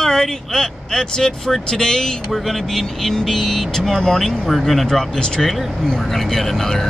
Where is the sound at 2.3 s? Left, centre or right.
Centre.